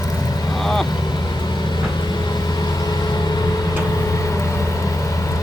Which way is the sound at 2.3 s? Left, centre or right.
Left.